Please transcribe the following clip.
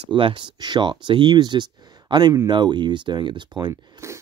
Less shot. So he was just, I don't even know what he was doing at this point.